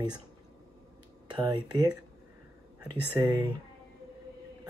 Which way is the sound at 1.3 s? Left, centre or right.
Centre.